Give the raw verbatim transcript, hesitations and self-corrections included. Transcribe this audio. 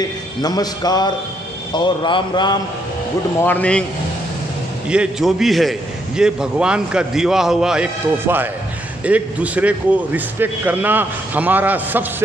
नमस्कार और Ram Ram, good morning. ये जो भी है, ये भगवान का दिया हुआ एक तोहफा है। एक दूसरे को रिस्पेक्ट करना हमारा सबसे।